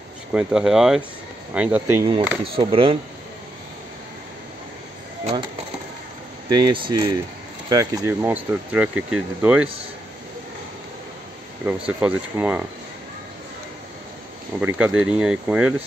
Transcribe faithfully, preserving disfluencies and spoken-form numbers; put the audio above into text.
cinquenta reais. Ainda tem um aqui sobrando. Tá? Tem esse pack de Monster Truck aqui de dois, pra você fazer tipo uma, uma brincadeirinha aí com eles.